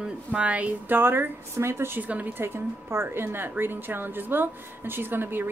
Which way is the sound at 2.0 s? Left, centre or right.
Right.